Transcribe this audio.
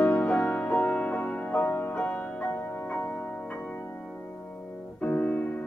(no speech)